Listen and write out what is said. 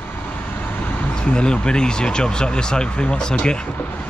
It's been a little bit easier jobs like this, hopefully, once I get